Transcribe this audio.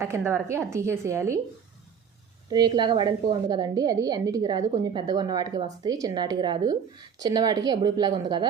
కింద వరకు అది తీసేసేయాలి. రేకులాగా వెడల్పు ఉంది కదండి, అది అన్నిటికీ రాదు, కొంచెం పెద్దగా ఉన్న వాటికి వస్తుంది, చిన్నవాటికి రాదు. చిన్నవాటికి అబుడుపులాగా ఉంది కదా.